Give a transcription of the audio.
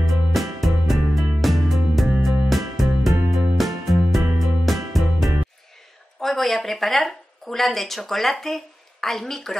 Hoy voy a preparar coulant de chocolate al micro.